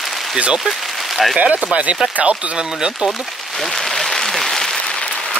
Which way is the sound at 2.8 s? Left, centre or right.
Centre.